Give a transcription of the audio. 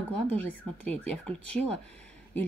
Могла даже смотреть. Я включила, и